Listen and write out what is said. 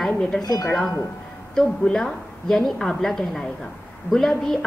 Diameter से बड़ा हो तो बुला यानी आबला कहलाएगा। बुला भी।